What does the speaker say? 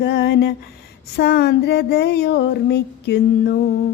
ഗാന സാന്ദ്രതയോർമ്മിക്കുന്നു.